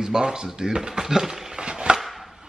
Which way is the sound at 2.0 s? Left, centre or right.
Centre.